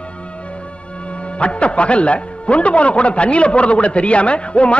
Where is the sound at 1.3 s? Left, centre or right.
Left.